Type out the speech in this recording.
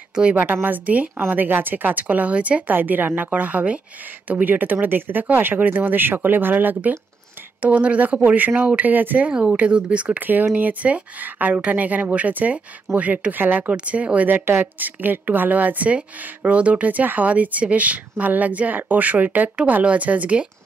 তো এই বাটা মাছ দিয়ে আমাদের গাছে কাঁচকলা হয়েছে, তাই দিয়ে রান্না করা হবে। তো ভিডিওটা তোমরা দেখতে থাকো, আশা করি তোমাদের সকলে ভালো লাগবে। তো বন্ধুরা দেখো, পরিশোনাও উঠে গেছে, ও উঠে দুধ বিস্কুট খেয়েও নিয়েছে। আর উঠানে এখানে বসেছে, বসে একটু খেলা করছে। ওয়েদারটা একটু ভালো আছে, রোদ উঠেছে, হাওয়া দিচ্ছে, বেশ ভালো লাগছে। আর ওর শরীরটা একটু ভালো আছে আজকে।